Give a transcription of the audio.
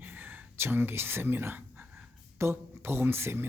정기 세미나, 또 복음 세미나.